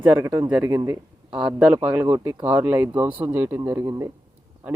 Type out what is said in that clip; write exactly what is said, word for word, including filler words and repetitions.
జరగటం జరిగింది. ఆ అద్దాలు పగలగొట్టి కార్లు అవి ధ్వంసం చేయటం జరిగింది. అని.